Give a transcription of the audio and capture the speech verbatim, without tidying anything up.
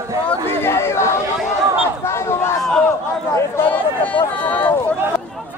Figyelj!